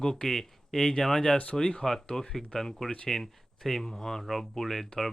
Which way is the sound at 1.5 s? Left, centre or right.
Centre.